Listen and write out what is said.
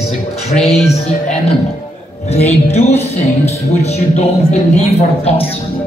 Is a crazy animal. They do things which you don't believe are possible.